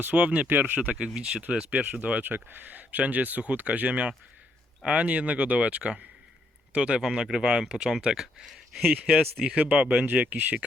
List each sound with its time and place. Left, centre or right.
0.2 s speech: right
0.4 s speech: right
0.9 s speech: centre
2.2 s speech: right; by 8.9 s centre
8.9 s speech: right